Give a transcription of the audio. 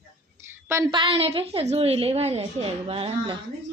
पण पाळण्यापेक्षा झोळी लय भारी असे आहे बाळांना.